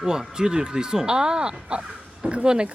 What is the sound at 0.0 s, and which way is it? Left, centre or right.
Speech, centre.